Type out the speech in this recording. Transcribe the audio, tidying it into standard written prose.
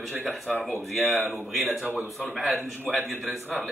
باش كنحترموه مزيان وبغينا حتى هو يوصل مع هذه المجموعة ديال الدراري الصغار.